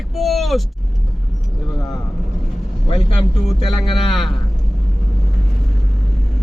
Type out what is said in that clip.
Post. हे बघा, welcome to Telangana.